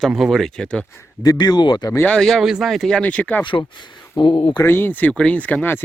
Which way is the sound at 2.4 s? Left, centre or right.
Centre.